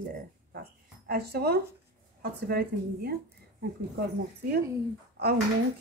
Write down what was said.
اشتغل أحط separating media، ممكن Cosmosil أو ممكن.